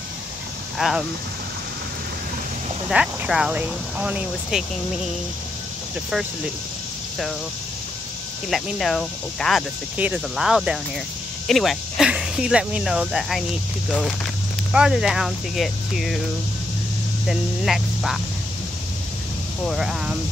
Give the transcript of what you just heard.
That trolley only was taking me to the first loop. So he let me know, oh God, the cicadas are loud down here. Anyway, he let me know that I need to go farther down to get to the next spot for